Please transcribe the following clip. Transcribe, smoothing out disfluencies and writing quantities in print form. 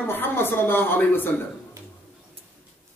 Muhammad sallallahu alayhi wa sallam.